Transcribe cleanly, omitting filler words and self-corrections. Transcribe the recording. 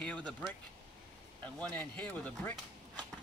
Here with a brick, and one end here with a brick.